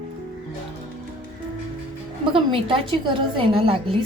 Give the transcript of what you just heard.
बघा, मिठाची गरज आहे ना लागली.